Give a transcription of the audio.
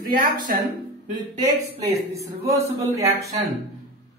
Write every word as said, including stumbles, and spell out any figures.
Reaction will takes place, this reversible reaction.